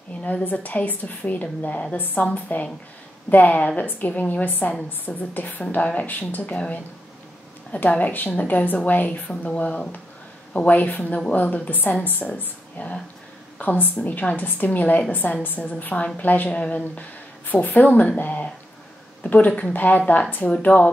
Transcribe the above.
You know, there's a taste of freedom there. There's something there that's giving you a sense of a different direction to go in, a direction that goes away from the world, away from the world of the senses, yeah? Constantly trying to stimulate the senses and find pleasure and fulfillment there. The Buddha compared that to a dog.